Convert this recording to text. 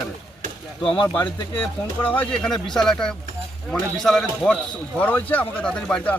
তো আমার বাড়ি থেকে ফোন করা হয় যে এখানে বিশাল একটা ঝড় হয়েছে, আমাকে তাড়াতাড়ি বাড়িতে।